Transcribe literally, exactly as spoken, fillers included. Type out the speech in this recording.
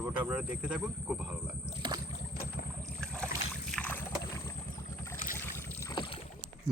পর্বটা আপনারা দেখতে থাকুন, খুব ভালো লাগবে।